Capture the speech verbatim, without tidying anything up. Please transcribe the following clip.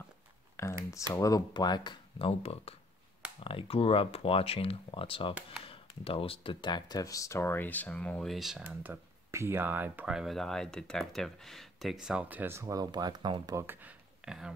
And it's a little black notebook. I grew up watching lots of those detective stories and movies, and the P I, private eye detective, takes out his little black notebook and